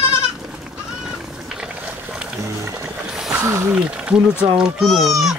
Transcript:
ए, कुनो चामल कुनो हो नि?